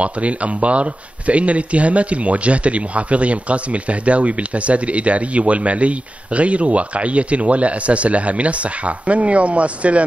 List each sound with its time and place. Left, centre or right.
0.0 s speech: right